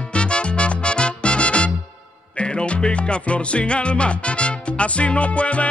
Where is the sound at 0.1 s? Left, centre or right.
Left.